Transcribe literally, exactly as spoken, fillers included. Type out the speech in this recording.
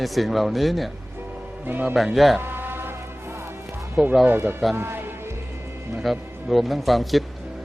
สิ่งเหล่านี้เนี่ย มันมาแบ่งแยก พวกเราออกจากกัน นะครับ รวมทั้งความคิด